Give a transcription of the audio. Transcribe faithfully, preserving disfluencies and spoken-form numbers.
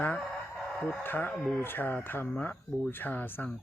พุทธบูชาธรรมบูชาสัง